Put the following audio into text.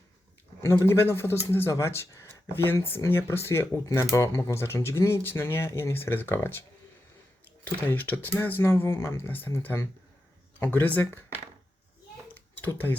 No nie będą fotosyntezować, więc ja po prostu je utnę, bo mogą zacząć gnić, no nie, ja nie chcę ryzykować. Tutaj jeszcze tnę znowu, mam następny ten ogryzek. Tutaj.